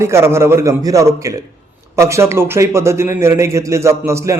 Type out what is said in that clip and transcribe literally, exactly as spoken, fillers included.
कारभारावर गंभीर आरोप केले. पक्षात लोकशाही पद्धतीने निर्णय घेतले जात नसल्यानं.